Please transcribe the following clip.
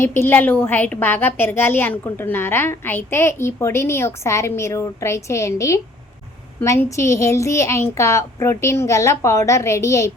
మీ పిల్లలు హైట్ బాగా పెరగాలి అనుకుంటున్నారా? అయితే ఈ పొడిని ఒకసారి మీరు ట్రై చేయండి. మంచి హెల్దీ ఇంకా ప్రోటీన్ గల పౌడర్ రెడీ అయిపోయింది.